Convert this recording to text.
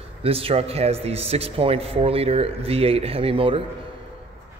This truck has the 6.4 liter V8 Hemi motor.